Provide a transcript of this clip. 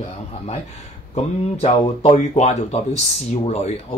係咪？咁就對卦就代表少女。